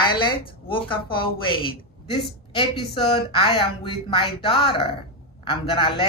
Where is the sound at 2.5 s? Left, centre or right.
Centre.